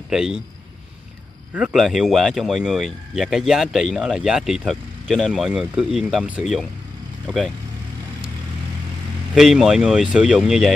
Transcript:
Trị rất là hiệu quả cho mọi người và cái giá trị nó là giá trị thực, cho nên mọi người cứ yên tâm sử dụng. Ok. Khi mọi người sử dụng như vậy.